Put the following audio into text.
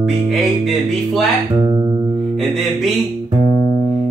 B, A, then B flat, and then B.